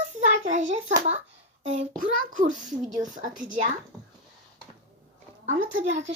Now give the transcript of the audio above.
Size arkadaşlar sabah Kur'an kursu videosu atacağım. Ama tabii arkadaşlar.